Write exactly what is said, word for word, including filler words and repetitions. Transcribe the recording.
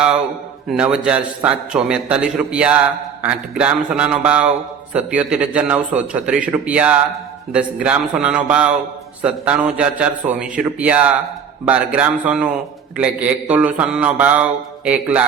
નવ હજાર સાતસો બેતાલીસ રૂપિયા. આઠ ગ્રામ સોનાનો ભાવ સત્યોતેર હજાર નવસો છત્રીસ રૂપિયા. દસ ગ્રામ સોનાનો ભાવ સત્તાણું હજાર ચારસો વીસ રૂપિયા. બાર ગ્રામ સોનું એટલે કે એક તોલું સોનાનો ભાવ એક લાખ.